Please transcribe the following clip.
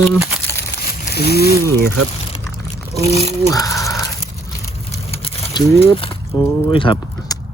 ง นี่ครับ โอ้ จึ๊บ โอ้ยครับ